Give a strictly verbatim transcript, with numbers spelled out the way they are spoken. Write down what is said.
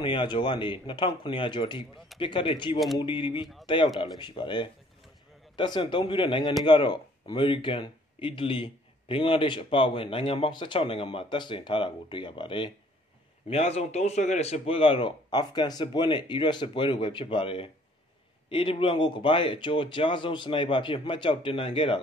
နှစ်ရာကျော်ကနေနှစ်ထောင့်ခုနစ်ရာကျော်အထိပစ်ခတ်တဲ့ကျည်ပေါ်မူတည်ပြီးသက်ရောက်တာလည်းဖြစ်ပါတယ်။တပ်ဆင်အသုံးပြုတဲ့နိုင်ငံတွေကတော့ American, Italy, Bangladesh အပါအဝင်နိုင်ငံပေါင်းဆယ့်ခြောက်နိုင်ငံမှာတပ်ဆင်ထားတာကိုတွေ့ရပါတယ်။အများဆုံးသုံးစွဲခဲ့တဲ့စစ်ပွဲကတော့အာဖဂန်စစ်ပွဲနဲ့အီရတ်စစ်ပွဲတို့ပဲဖြစ်ပါတယ်။ A W M ကိုကမ္ဘာရဲ့အကျော်ကြားဆုံးစနိုက်ပါအဖြစ်မှတ်ကျောက်တင်နိုင်ခဲ့တာ။